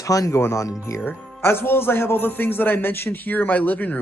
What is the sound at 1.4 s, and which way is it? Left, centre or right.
A man's voice, left.